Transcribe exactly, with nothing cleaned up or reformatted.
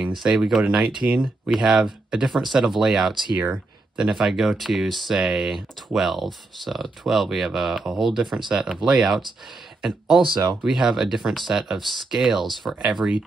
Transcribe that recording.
Say we go to nineteen, we have a different set of layouts here than if I go to, say, twelve. So twelve, we have a, a whole different set of layouts. And also we have a different set of scales for every